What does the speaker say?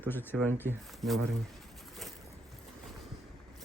Теж ціленькі, не варені.